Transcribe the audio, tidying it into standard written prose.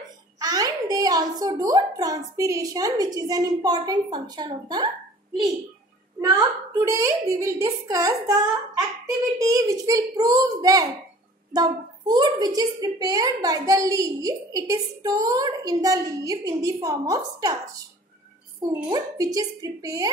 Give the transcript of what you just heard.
And they also do transpiration, which is an important function of the leaf. Now today we will discuss the activity which will prove that the food which is prepared by the leaf, it is stored in the leaf in the form of starch. Food which is prepared